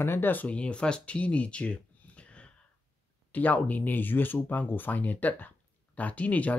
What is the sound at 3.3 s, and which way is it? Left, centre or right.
Speech, left.